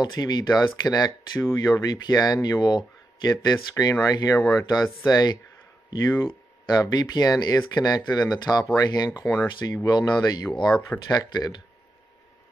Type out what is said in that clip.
TV does connect to your VPN, you will get this screen right here where it does say VPN is connected in the top right hand corner, so you will know that you are protected.